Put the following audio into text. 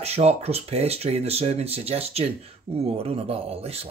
Short crust pastry in the serving suggestion. Ooh, I don't know about all this.